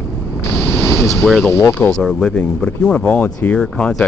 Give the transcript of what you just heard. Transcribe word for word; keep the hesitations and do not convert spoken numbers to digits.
Is where the locals are living. But if you want to volunteer, contact